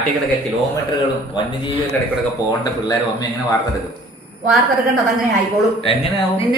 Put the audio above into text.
കിടക്ക കിലോമീറ്ററുകളും വന്യജീവികളുടെ ഇടയ്ക്കൂടെയൊക്കെ പോകേണ്ട പിള്ളേരെ അമ്മ എങ്ങനെ വാർത്തെടുക്കും? വാർത്തെടുക്കേണ്ടത് അങ്ങനെ ആയിക്കോളും. എങ്ങനെയാവും? നിന്നെ.